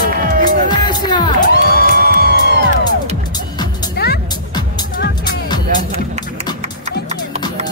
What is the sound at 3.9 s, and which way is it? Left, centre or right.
Music, left.